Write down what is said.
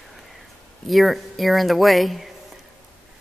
You're in the way.